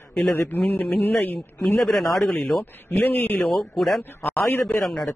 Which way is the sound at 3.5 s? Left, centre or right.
Centre.